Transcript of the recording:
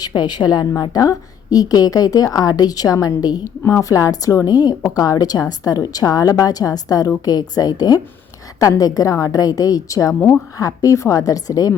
Special అనమాట. ఈ cake అయితే ఆర్డర్ ఇచ్చామండి. మా ఫ్లాట్స్లోని ఒక ఆవిడ చేస్తారు, చాలా బాగా చేస్తారు కేక్స్ అయితే. తన దగ్గర ఆర్డర్ అయితే ఇచ్చాము. Happy Father's Day.